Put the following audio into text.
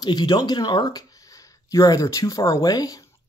If you don't get an arc, you're either too far away